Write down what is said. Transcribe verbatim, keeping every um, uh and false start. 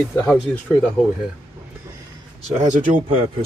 The hoses through the hole here. So it has a dual purpose.